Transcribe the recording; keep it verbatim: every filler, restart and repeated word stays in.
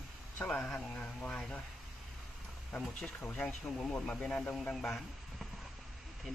Chắc là hàng ngoài thôi. Và một chiếc khẩu trang chín không bốn một mà bên Andong đang bán. Thì